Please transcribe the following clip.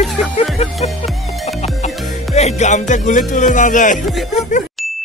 এই গামছা খুলে চলে না যায়।